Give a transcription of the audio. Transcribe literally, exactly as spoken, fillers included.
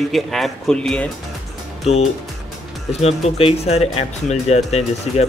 के ऐप खोल लिए हैं तो इसमें आपको कई सारे ऐप्स मिल जाते हैं, जैसे कि आप।